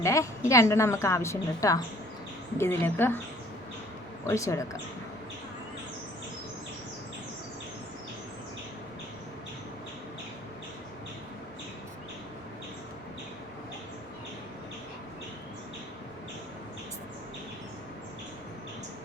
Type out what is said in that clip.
ഈ രണ്ടെണ്ണം നമുക്ക് ആവശ്യമുണ്ട് കേട്ടോ. ഇതിലേക്ക് ഒഴിച്ചു കൊടുക്കാം.